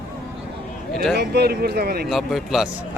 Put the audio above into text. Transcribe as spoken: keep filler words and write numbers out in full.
এটা নব্বইয়ের উপর যাবে নাকি? নব্বই প্লাস।